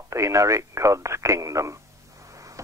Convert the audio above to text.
Inherit God's kingdom.